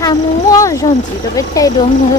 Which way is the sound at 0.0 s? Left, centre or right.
Centre.